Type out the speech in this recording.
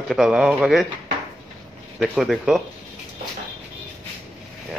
Kwtal lama bagwi. Dekho, dekho.